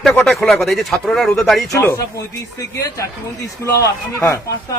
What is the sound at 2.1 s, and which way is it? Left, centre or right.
Speech, left.